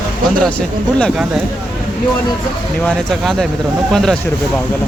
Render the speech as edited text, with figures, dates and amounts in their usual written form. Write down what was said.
1500. कुठला कांदा आहे? निवाण्याचा कांदा आहे मित्रांनो. 1500 रुपये भाव गेला.